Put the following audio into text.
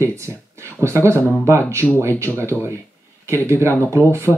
Questa cosa non va giù ai giocatori, che vedranno Clough